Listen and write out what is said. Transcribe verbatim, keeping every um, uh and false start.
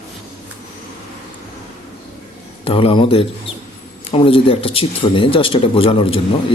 তাহলে আমাদের আমরা যদি একটা চিত্র নিই, জাস্ট এটা বোঝানোর জন্য।